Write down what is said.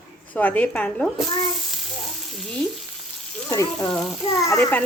So అదే ప్యాన్లో గీ, sorry, అదే ప్యాన్.